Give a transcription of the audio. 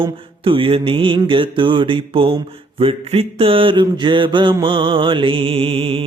துயர் நீங்க துடிப்போம், வெற்றி தரும் ஜெபமாலை.